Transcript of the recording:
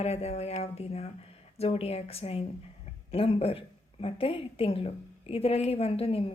ವಾರದ ಯಾವ ದಿನ, ಝೋಡಿಯಾಕ್ ಸೈನ್, ನಂಬರ್ ಮತ್ತು ತಿಂಗಳು, ಇದರಲ್ಲಿ ಒಂದು ನಿಮಗೆ.